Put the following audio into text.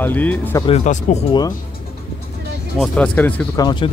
Ali, se apresentasse pro Juan, mostrasse que era inscrito no canal, tinha